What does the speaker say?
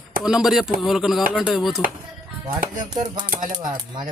Phone number చెప్పు, ఎవరికైనా కావాలంటే పోతూ. వాళ్ళు చెప్తారు మళ్ళీ.